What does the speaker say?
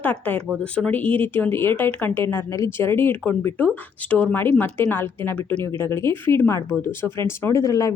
ಗೊತ್ತಾಗ್ತಾ ಇರ್ಬೋದು. ಸೊ ನೋಡಿ, ಈ ರೀತಿ ಒಂದು ಏರ್ ಟೈಟ್ ಕಂಟೈನರ್ನಲ್ಲಿ ಜರಡಿ ಇಟ್ಕೊಂಡ್ಬಿಟ್ಟು ಸ್ಟೋರ್ ಮಾಡಿ ಮತ್ತೆ 4 ದಿನ ಬಿಟ್ಟು ನೀವು ಗಿಡಗಳಿಗೆ ಫೀಡ್ ಮಾಡ್ಬೋದು. ಸೊ ಫ್ರೆಂಡ್ಸ್, ನೋಡಿದ್ರಲ್ಲ.